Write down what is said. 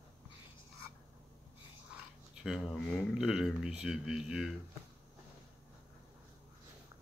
تموم داره می‌شه دیگه.